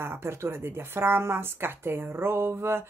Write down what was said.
Apertura del diaframma, scatta in rove.